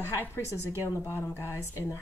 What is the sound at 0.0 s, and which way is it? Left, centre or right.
A woman's voice, left.